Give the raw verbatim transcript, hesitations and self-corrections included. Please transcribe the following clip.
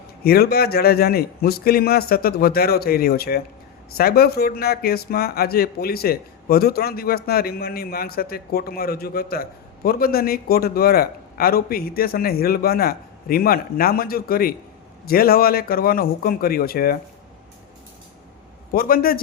હિરલબા જાડેજાની મુશ્કેલીમાં સતત વધારો થઈ રહ્યો છે. સાયબર ફ્રોડના કેસમાં આજે પોલીસે વધુ ત્રણ દિવસના રિમાન્ડની માંગ સાથે કોર્ટમાં રજૂ કરતા પોરબંદરની કોર્ટ દ્વારા આરોપી હિતેશ અને હિરલબાના રિમાન્ડ નામંજૂર કરી જેલ હવાલે કરવાનો હુકમ કર્યો છે. પોરબંદર.